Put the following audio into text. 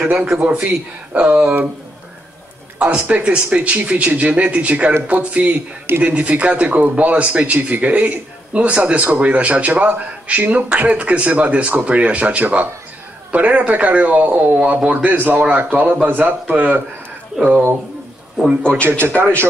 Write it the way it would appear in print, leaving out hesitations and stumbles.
Credeam că vor fi aspecte specifice genetice care pot fi identificate cu o boală specifică. Ei, nu s-a descoperit așa ceva și nu cred că se va descoperi așa ceva. Părerea pe care o abordez la ora actuală, bazat pe o cercetare și o